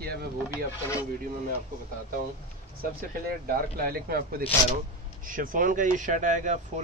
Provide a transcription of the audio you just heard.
किया है वो भी अपकमिंग वीडियो में मैं आपको बताता हूँ। सबसे पहले डार्क लाइलिक में आपको दिखा रहा हूँ। शिफॉन का ये शर्ट आएगा, फुल।